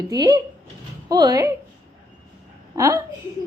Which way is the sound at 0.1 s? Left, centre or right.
Centre.